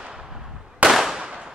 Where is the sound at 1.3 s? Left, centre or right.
Right.